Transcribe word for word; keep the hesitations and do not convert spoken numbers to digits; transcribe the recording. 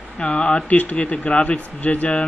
ఆర్టిస్ట్కి అయితే graphics design.